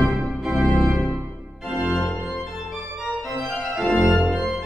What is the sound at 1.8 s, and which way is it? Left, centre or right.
Organ, centre.